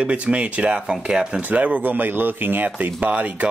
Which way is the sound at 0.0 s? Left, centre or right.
Right.